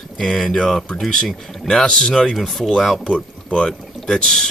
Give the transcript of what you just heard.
And producing. Now this is not even full output, but that's